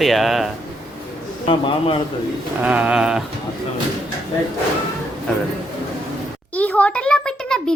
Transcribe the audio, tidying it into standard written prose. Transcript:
Yeah. బాగా మాడుతుంది. అదే. ఈ హోటల్లో పెట్టిన.